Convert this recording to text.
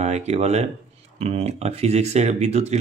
কি বলে ফিজিক্সের বিদ্যুৎ।